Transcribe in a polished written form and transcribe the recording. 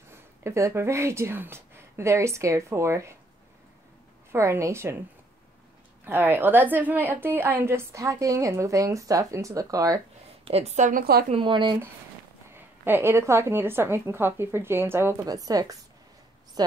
I feel like we're very doomed, very scared for our nation. Alright, well that's it for my update. I am just packing and moving stuff into the car. It's 7 o'clock in the morning. At 8 o'clock I need to start making coffee for James. I woke up at 6.